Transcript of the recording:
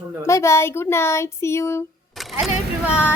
Bye bye, good night, see you. Hello everyone.